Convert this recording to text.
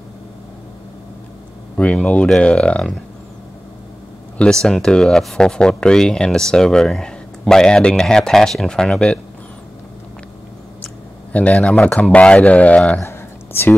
Remove the listen to 443 and the server by adding the hash in front of it. And then I'm going to combine the two.